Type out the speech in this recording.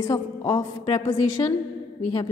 Of preposition we have.